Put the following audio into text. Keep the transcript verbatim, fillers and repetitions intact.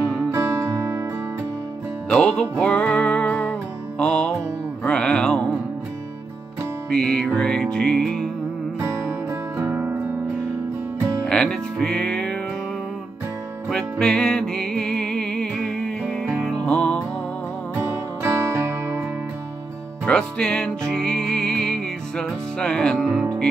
Though the world all around be raging, and it's filled with many alarms, trust in Jesus and